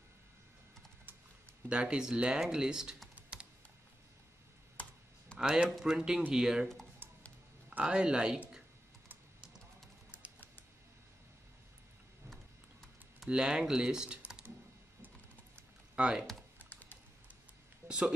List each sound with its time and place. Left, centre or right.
1.7 s speech: centre
5.4 s speech: centre
7.8 s speech: centre
13.3 s speech: centre
16.0 s speech: centre
16.5 s typing: left
17.8 s speech: centre